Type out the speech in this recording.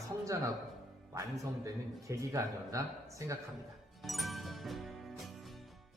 성장하고 완성되는 계기가 아니었나 생각합니다.